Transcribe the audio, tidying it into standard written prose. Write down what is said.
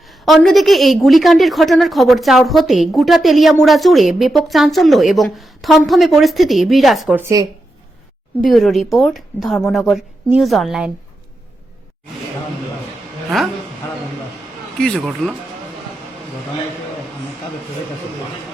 অন্যদিকে এই গুলিকাণ্ডের ঘটনার খবর চাউর হতে গোটা তেলিয়ামুড়া জুড়ে ব্যাপক চাঞ্চল্য এবং থমথমে পরিস্থিতি বিরাজ করছে। Bureau report, Dharmanagar news online. হ্যাঁ, কি হয়েছে ঘটনা? ঘটনা হচ্ছে, আমি কাজে।